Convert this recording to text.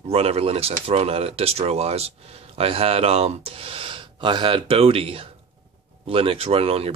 Run every Linux I've thrown at it, distro-wise. I had Bodhi Linux running on here.